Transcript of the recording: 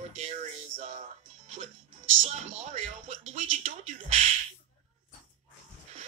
There is, what? Slap Mario? What, Luigi, don't do that.